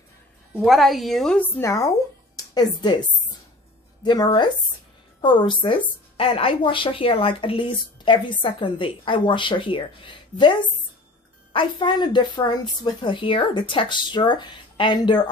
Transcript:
What I use now is this Demarus Porosus, and I wash her hair like at least every second day. I wash her hair. This, I find a difference with her hair, the texture and the